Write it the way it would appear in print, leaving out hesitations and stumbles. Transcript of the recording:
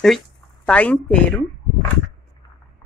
Ui, tá inteiro.